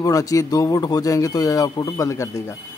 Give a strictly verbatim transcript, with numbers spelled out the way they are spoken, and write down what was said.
होना चाहिए। दो वोल्ट हो जाएंगे तो ये आउटपुट बंद कर देगा।